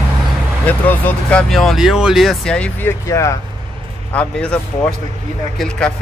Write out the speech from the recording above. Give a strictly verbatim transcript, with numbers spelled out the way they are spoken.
Retrovisor do caminhão ali, eu olhei assim, aí vi aqui a, a mesa posta aqui, né? Aquele café.